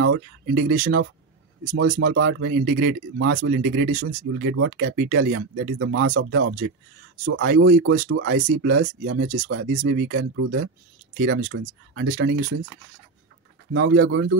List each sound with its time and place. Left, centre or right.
0.0 s speech: right
1.8 s speech: right
13.7 s speech: right